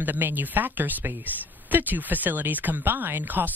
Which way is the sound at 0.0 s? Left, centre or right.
Right.